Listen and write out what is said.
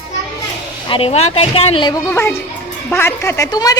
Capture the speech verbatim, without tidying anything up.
अरे वा, काय काय आणलंय बघू. भाजी भात खाताय तू मध्ये.